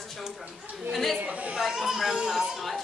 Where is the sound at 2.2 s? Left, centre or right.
Centre.